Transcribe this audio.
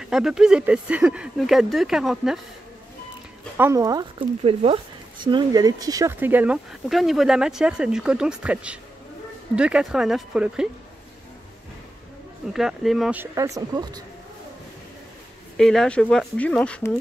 Un peu plus épaisse. Donc à 2,49 € en noir, comme vous pouvez le voir. Sinon, il y a des t-shirts également. Donc là, au niveau de la matière, c'est du coton stretch. 2,89 € pour le prix. Donc là, les manches, elles sont courtes. Et là, je vois du manche long.